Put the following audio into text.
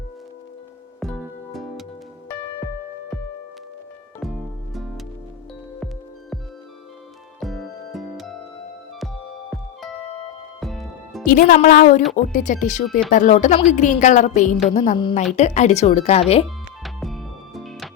ഇനി നമ്മൾ ആ ഒരു ഒട്ടിച്ച ടിഷ്യൂ പേപ്പറിലോട്ട് നമുക്ക് green colour paint ഒന്ന് നന്നായിട്ട് അടിച്ചു കൊടുക്കാവേ.